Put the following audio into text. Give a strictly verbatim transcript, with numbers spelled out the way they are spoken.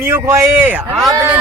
ખોઈ આ પેલી.